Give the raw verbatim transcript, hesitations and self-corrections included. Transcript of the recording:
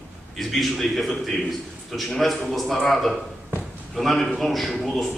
І збільшити їх ефективність, то Чернівецька обласна рада, принаймні при тому, що було.